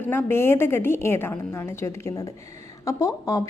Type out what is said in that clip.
ഭേദഗതി ഏതാണെന്നാണ് ചോദിക്കുന്നത്. അപ്പോൾ